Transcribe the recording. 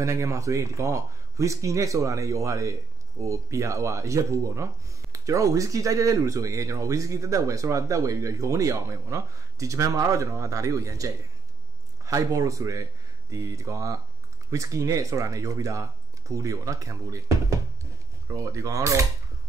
နိုင်ငံမှာဆိုရင်ဒီကောင်က whisky နဲ့ soda နဲ့ရောရတဲ့ဟိုဘီယာဟိုအရက်ဘူးပေါ့နော်။ကျွန်တော် whisky ကြိုက်တဲ့လူဆိုရင်ကျွန်တော် whisky တက်တက်ဝယ် soda တက်ဝယ်ပြီးတော့ရောနေအောင်ပဲပေါ့နော်။ဒီဂျပန်မှာတော့ကျွန်တော်ကဒါလေးကိုရမ်းကြိုက်တယ်။ Highball ဆိုတဲ့ဒီကောင်က whisky နဲ့ soda နဲ့ရောပြီးသားဘူးလေးပေါ့နော်၊ခံဘူးလေး။အဲ့တော့ဒီကောင်ကတော့